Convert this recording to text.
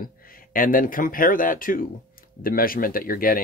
And then compare that to the measurement that you're getting.